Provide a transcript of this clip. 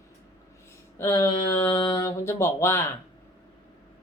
ผมจะบอกว่า